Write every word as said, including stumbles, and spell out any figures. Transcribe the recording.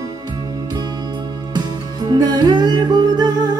나를 보다.